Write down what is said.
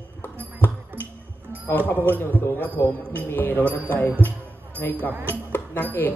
ขอขอบพระคุณอย่างสูงครับผมที่มีรางวัลน้ำใจ ให้กับนางเอก